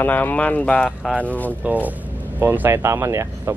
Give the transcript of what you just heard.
Tanaman bahan untuk bonsai taman ya, atau